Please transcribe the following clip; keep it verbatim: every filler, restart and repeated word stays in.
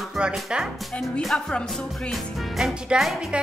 Veronica. And we are from So Crazy. And today we're going